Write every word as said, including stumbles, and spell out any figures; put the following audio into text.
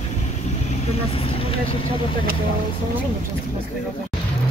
Do Masecki w ogóle się chciał do tego, do samorządu częstochowskiego też.